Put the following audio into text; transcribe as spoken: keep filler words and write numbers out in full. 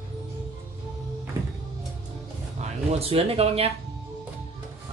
Đấy, nguồn xuyến đấy các bác nhé.